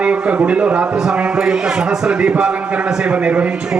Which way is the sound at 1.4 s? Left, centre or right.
Centre.